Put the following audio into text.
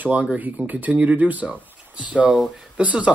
Longer he can continue to do so. So this is a